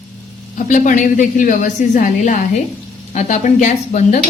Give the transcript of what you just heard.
आपलं पनीर देखील व्यवस्थित झालेलं आहे. आता आपण गॅस बंद.